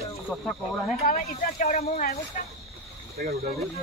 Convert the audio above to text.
तो अच्छा कोबरा है। इतना चौड़ा मुंह है उसका।